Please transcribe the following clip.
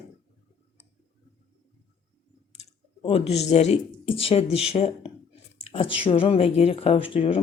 O düzleri içe dışa açıyorum ve geri kavuşturuyorum.